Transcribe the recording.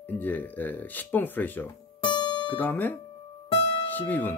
이제 10번 fret이죠. 그 다음에 12번.